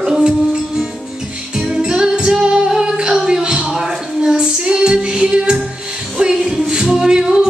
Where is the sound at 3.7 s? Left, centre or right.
Centre.